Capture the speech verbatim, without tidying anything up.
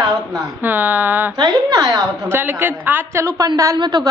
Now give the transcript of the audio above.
आवत ना। हाँ। सही ना आवत। चल के आज चलू पंडाल में तो।